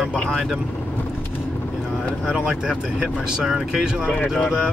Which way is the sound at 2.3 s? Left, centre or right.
Centre.